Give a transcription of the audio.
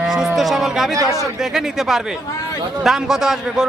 সুস্থ সবল গাভী দর্শক দেখে নিতে পারবে। দাম কত আসবে গরু?